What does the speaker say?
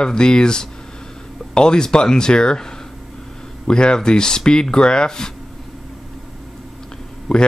All these buttons here. We have the speed graph. We